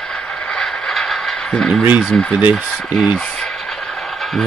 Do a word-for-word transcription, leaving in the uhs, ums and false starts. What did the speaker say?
I think the reason for this is we